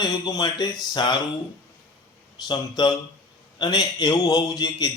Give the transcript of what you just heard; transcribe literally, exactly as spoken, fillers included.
યોગ માટે સારું, સમતલ અને એવું હોવું જોઈએ કે.